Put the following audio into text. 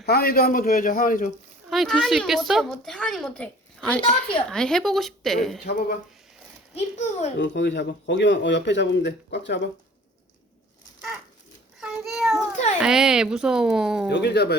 하은이도 한번 줘야죠. 하은이 줘. 아니, 들 수 있겠어? 못해, 하은이 못해. 아니, 떨어뜨려. 아니, 해보고 싶대. 잡아봐. 윗부분. 응, 거기 잡아. 거기만, 옆에 잡으면 돼. 꽉 잡아. 못해. 에이, 무서워. 여길 잡아.